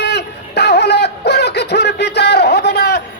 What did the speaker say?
তাহলে কোনো কিছুর বিচার হবে না।